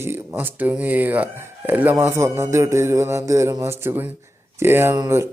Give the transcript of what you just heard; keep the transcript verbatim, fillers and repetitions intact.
Mustering ചെയ്യുക. എല്ലാ മാസം ഒന്നാം തീയതി തൊട്ട് ഇരുപതാം തീയതി വരെ മസ്റ്ററിങ് ചെയ്യാനുള്ള.